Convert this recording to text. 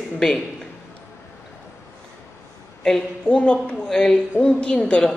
B. Un quinto de los